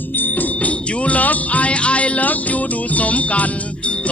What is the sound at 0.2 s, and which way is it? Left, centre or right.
Music, left.